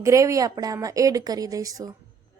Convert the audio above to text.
Gravy આપણે આમાં add કરી દઈશું.